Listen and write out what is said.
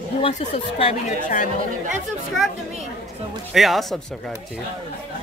He wants to subscribe in your channel. And subscribe to me. Yeah, I'll subscribe to you.